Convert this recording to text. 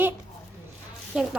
อย่าง